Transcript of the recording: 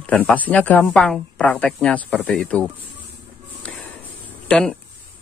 Dan pastinya gampang prakteknya seperti itu. Dan